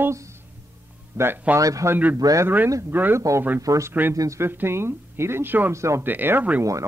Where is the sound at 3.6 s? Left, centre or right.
Right.